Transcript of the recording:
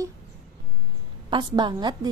Pas banget di